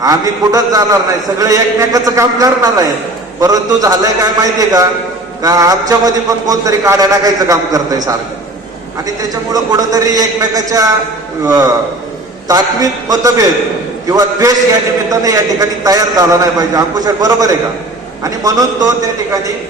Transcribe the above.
आम्ही कुठंच जाणार नाही, सगळे एकमेकाचं काम करणार आहे. परंतु झालंय काय माहितीये का, का आमच्यामध्ये पण कोणतरी काड्या टाकायचं काम करतंय सारखं, आणि त्याच्यामुळं कुठंतरी एकमेकाच्या तात्विक मतभेद किंवा द्वेष या निमित्ताने या ठिकाणी तयार झाला नाही पाहिजे. अंकुश, बरोबर आहे का? आणि म्हणून तो त्या ठिकाणी.